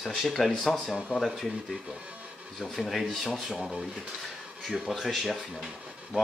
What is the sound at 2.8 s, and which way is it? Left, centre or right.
Speech, centre.